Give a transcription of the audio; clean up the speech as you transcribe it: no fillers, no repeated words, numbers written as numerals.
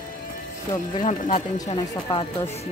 So, bilhan po natin siya ng sapatos.